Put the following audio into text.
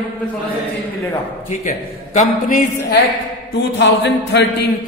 में थोड़ा सा चेंज मिलेगा, ठीक है। Companies act 2013।